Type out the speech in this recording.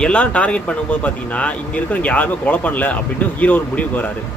எல்லாரும் டார்கெட் பண்ணும்போது பார்த்தீங்கன்னா இங்க இருக்கிறவங்க யாருமே கொலை பண்ணல அப்படின்னு ஹீரோ ஒரு முடிவுக்கு வராரு.